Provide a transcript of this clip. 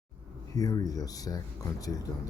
Here is a sac concealed under.